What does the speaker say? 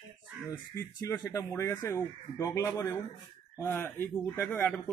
Speech ছিল, সেটা মরে গেছে। ও ডগ লাভার এবং এই কুকুরটাকেও অ্যাডপ্ট।